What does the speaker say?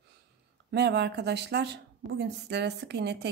Merhaba arkadaşlar. Bugün sizlere sık iğne.